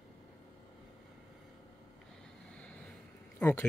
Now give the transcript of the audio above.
Ok.